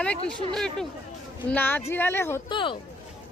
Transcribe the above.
কি সুন্দর একটু না জিরালে হতো।